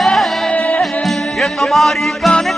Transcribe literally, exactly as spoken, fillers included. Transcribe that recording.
એ તમારી કાન.